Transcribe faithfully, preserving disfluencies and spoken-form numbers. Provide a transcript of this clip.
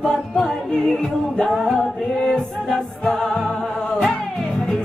Подпалил, да Брест достал.